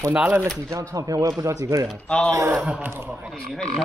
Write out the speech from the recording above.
我拿来了几张唱片，我也不知道几个人。哦。